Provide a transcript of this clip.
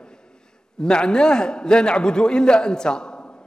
معناه لا نعبد إلا أنت.